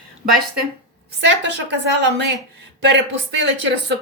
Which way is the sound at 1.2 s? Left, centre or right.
Right.